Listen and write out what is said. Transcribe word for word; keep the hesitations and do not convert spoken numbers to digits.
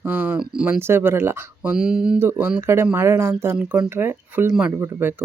ಮನಸ್ಸೇ ಬರೋಲ್ಲ. ಒಂದು ಒಂದು ಕಡೆ ಮಾಡೋಣ ಅಂತ ಅಂದ್ಕೊಂಡ್ರೆ ಫುಲ್ ಮಾಡಿಬಿಡ್ಬೇಕು.